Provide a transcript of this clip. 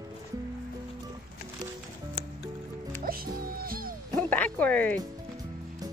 Oh, backwards.